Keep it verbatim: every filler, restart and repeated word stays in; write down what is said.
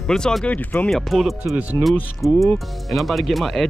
But it's all good, you feel me? I pulled up to this new school and I'm about to get my